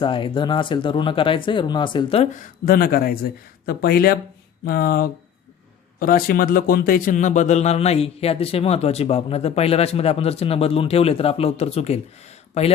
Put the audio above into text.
आहे. धन असेल तर ऋण करायचं आहे, ऋण असेल तर धन करायचं आहे. तर पहिल्या राशीमधलं कोणतंही चिन्ह बदलणार नाही, हे अतिशय महत्त्वाची बाब. नाही तर पहिल्या राशीमध्ये आपण जर चिन्ह बदलून ठेवले तर आपलं उत्तर चुकेल. पहिल्या